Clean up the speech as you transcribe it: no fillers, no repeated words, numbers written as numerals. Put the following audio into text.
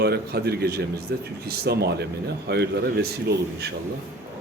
Mübarek Kadir gecemizde Türk İslam alemine hayırlara vesile olur inşallah.